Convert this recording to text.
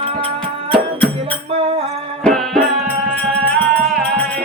Neelamma.